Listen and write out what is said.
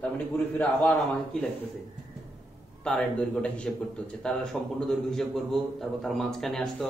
তার মানে ঘুরে ফিরে আবার আমাকে কি লাগতেছে, তারের দৈর্ঘ্যটা হিসেব করতে হচ্ছে। তার সম্পূর্ণ দৈর্ঘ্য হিসেব করব, তারপর তার মাঝখানে আসতে।